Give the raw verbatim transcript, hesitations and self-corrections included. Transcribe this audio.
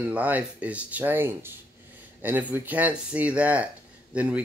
Life is change. And if we can't see that, then we